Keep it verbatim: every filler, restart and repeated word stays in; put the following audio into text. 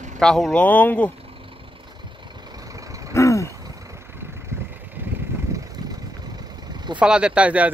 Carro longo. Vou falar detalhes dela.